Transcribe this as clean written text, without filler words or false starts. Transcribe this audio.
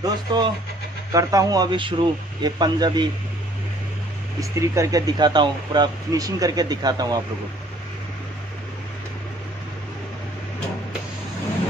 दोस्तों करता हूँ अभी शुरू, ये पंजाबी इस्त्री करके दिखाता हूँ, पूरा फिनिशिंग करके दिखाता हूँ आप लोगों को।